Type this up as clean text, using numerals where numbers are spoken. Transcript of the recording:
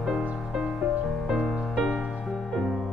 (no speech)